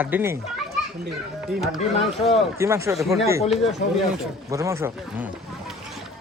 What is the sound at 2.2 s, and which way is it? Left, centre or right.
Speech, centre.